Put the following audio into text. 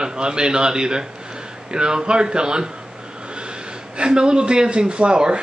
I may not either. You know, hard telling. And my little dancing flower.